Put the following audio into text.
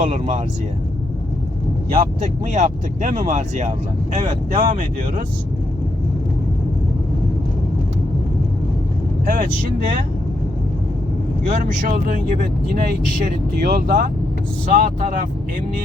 Olur Marziye. Yaptık mı yaptık değil mi Marziye abla? Evet, devam ediyoruz. Evet, şimdi görmüş olduğun gibi yine iki şeritli yolda sağ taraf emniyet.